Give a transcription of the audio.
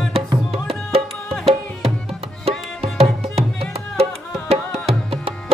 (no speech)